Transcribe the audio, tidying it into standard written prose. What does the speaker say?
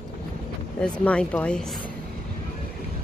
There's my boys.